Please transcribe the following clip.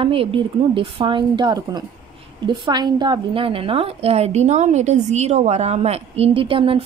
எல்லாமே எப்படி இருக்கணும்? டிஃபைன்டாக இருக்கணும். டிஃபைன்டாக அப்படின்னா என்னென்னா, டினாமினேட்டர் ஜீரோ வராமல் இன்டிட்டர்மினன்ட்.